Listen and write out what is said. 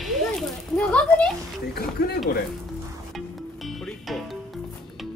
何これ、長くね？でかくねこれ。これ1個。